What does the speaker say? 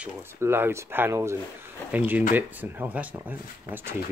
Loads of panels and engine bits and oh, that's not that. That's TV.